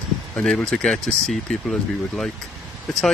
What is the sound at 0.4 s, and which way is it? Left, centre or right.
Speech, centre.